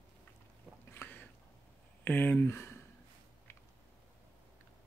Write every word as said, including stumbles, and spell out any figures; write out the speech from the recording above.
And.